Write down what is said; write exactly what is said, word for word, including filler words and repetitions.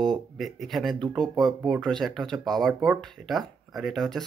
এখানে দুটো পোর্ট রয়েছে, একটা হচ্ছে পাওয়ার পোর্ট এটা, আর এটা হচ্ছে।